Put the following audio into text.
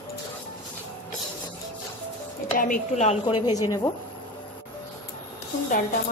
এটা আমি একটু লাল করে ভেজে নেব। ডালটা আমার।